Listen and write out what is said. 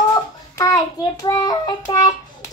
Happy birthday.